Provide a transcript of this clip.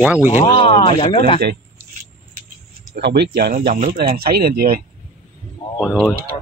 Quá nguy hiểm. Giận nước nè. Chị. Không biết giờ nó dòng nước đang sấy lên chị ơi. Ôi ôi.